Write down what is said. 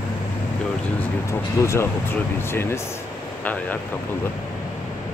Gördüğünüz gibi topluca oturabileceğiniz her yer kapalı.